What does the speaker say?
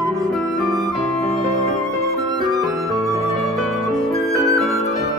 (no speech)